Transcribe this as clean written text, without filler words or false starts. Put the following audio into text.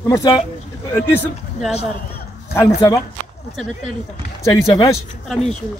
المرتبة، الاسم؟ دعاء بارك. شحال المرتبة؟ المرتبة الثالثة. الثالثة فاش؟ رمي الجلة.